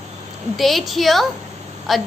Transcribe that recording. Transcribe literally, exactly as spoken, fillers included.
Date here, a